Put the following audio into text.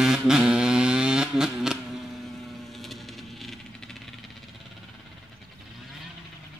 (no speech)